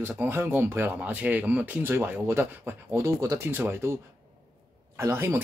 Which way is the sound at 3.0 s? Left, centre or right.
Right.